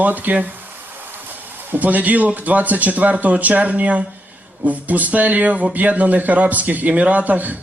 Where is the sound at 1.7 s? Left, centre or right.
Right.